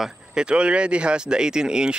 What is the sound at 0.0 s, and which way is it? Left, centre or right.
Speech, centre.